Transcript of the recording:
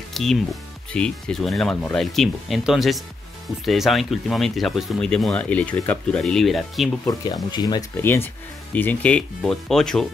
Kimbo, ¿sí? Se suben en la mazmorra del Kimbo. Entonces, ustedes saben que últimamente se ha puesto muy de moda el hecho de capturar y liberar Kimbo porque da muchísima experiencia. Dicen que bot 8